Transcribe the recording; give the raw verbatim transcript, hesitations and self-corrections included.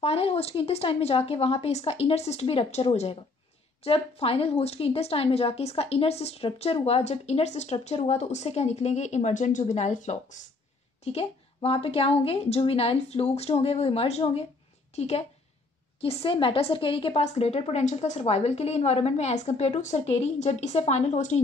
Final host के intestine में जाके वहाँ पे इसका इनर सिस्ट भी रप्चर हो जाएगा। जब फाइनल होस्ट के इंटेस्टाइन में जाके इसका inner cyst rupture हुआ, जब inner cyst rupture हुआ तो उससे क्या निकलेंगे, इमर्जेंट जुवेनाइल फ्लॉक्स, ठीक है। वहाँ पे क्या होंगे, जुवेनाइल फ्लूक्स जो होंगे वो इमर्ज होंगे, ठीक है। किससे, मेटासर्केरी के पास ग्रेटर पोटेंशियल था सर्वाइवल के लिए इन्वायरमेंट में as compare to cercariae. जब इसे फाइनल होस्ट ने।